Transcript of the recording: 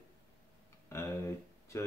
Chơi.